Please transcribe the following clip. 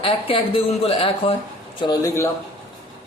এককে এক দিয়ে গুণ করলে এক হয়, চলো লিখলাম।